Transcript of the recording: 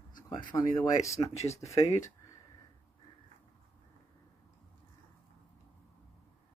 It's quite funny the way it snatches the food.